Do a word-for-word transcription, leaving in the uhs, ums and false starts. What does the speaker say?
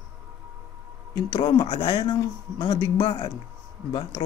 Yung trauma, kagaya ng mga digmaan, diba?